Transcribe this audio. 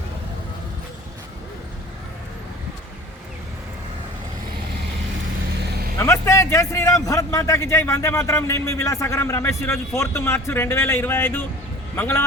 నమస్తే, జై శ్రీరామ్, భరత్ మాతాకి జై, వందే మాతరం. నేను మీ విలాసాగరం రమేష్. ఈరోజు 4 మార్చి 2025 మంగళవారం.